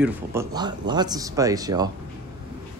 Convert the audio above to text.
Beautiful, but lots of space, y'all.